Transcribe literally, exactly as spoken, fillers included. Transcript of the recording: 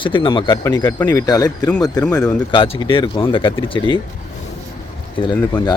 வருஷத்துக்கு நம்ம கட் பண்ணி கட் பண்ணி விட்டாலே திரும்ப திரும்ப இது வந்து காய்ச்சிக்கிட்டே இருக்கும் இந்த கத்திரி செடி. இதுலேருந்து கொஞ்சம்.